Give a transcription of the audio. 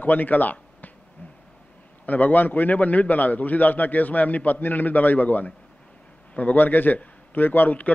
રાખવાની કલા. અને ભગવાન કોઈને પણ નિમિત્ત બનાવે. તુલસીદાસના કેસમાં એમની પત્નીને નિમિત્ત બનાવી ભગવાને. પણ ભગવાન કહે છે, તું એકવાર ઉત્કટ.